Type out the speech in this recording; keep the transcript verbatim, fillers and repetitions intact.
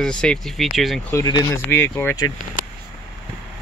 The safety features included in this vehicle, Richard.